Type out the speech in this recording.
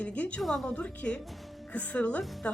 İlginç olan odur ki, qısırlıq.